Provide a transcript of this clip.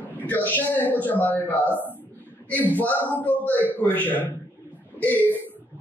Question है कुछ हमारे पास, if one root of the equation, if